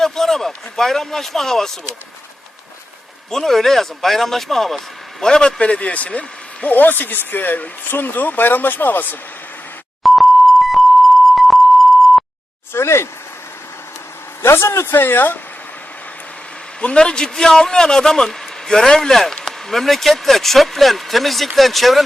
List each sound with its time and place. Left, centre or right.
0.0 s a man's voice: centre
3.2 s a man's voice: centre
5.2 s a man's voice: centre
6.7 s speech: left
10.0 s beep: centre
12.7 s speech: left
14.4 s speech: left
16.8 s a man's voice: left; by 22.0 s centre